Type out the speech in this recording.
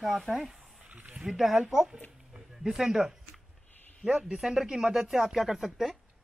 का आता है with the help of descender. Clear? Descender की मदद से आप क्या कर सकते हैं?